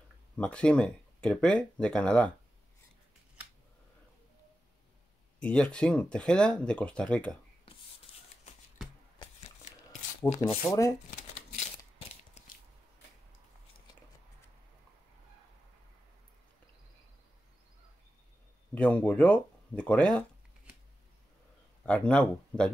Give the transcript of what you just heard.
Maxime Crepé de Canadá. Y Yeltsin Tejeda de Costa Rica. Último sobre. John Woyo de Corea. Arnau.